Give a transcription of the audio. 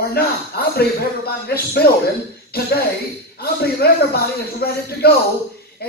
Or not. I believe everybody in this building today, I believe everybody is ready to go.